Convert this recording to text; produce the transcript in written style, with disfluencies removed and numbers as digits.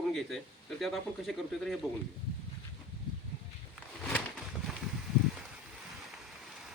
घ्यायचं आहे. तर ते आता आपण कसे करतोय तर हे बघून घेऊ.